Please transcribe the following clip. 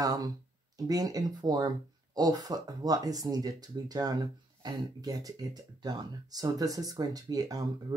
Being informed of what is needed to be done and get it done. So this is going to be